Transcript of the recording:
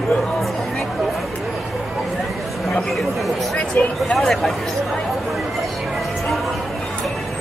해야 될.